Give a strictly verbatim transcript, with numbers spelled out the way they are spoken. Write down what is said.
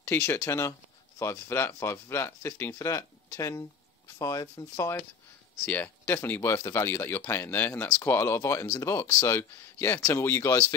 T-shirt tenner, five for that, five for that, fifteen for that, ten, five and five. So yeah, definitely worth the value that you're paying there, and that's quite a lot of items in the box. So yeah, tell me what you guys think.